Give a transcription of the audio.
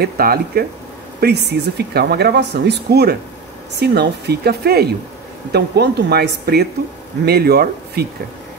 Metálica precisa ficar uma gravação escura, senão fica feio. Então, quanto mais preto, melhor fica.